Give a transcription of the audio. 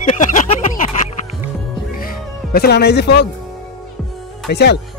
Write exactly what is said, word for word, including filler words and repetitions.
Faisal, Anna is a fog. Faisal.